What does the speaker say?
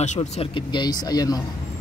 Short circuit guys, ayan o.